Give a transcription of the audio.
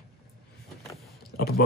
Up above.